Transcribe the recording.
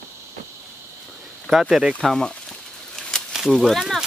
कातेर एक ठाउँमा उ गर्।